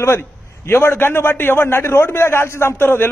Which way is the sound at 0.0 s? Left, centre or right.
Left.